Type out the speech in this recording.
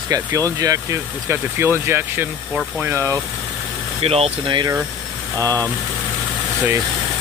It's got fuel injection. It's got the fuel injection 4.0. Good alternator. Let's see.